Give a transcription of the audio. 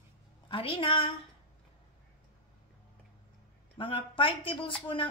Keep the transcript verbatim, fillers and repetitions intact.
Harina. Mga five tablespoon ng